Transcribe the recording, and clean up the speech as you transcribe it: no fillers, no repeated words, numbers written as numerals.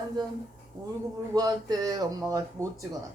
완전 울고불고 할 때 엄마가 못 찍어놨.